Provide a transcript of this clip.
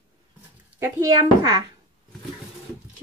กระเทียมค่ะ